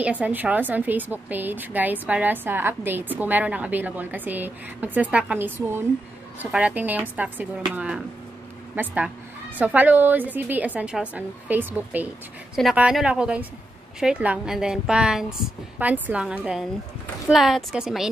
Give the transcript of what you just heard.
Essentials on Facebook page, guys, para sa updates kung meron ng available kasi magsa-stock kami soon. So, parating na yung stock siguro mga basta. So, follow ZB Essentials on Facebook page. So, naka-ano lang ako, guys, shirt lang and then pants lang and then flats kasi mainit.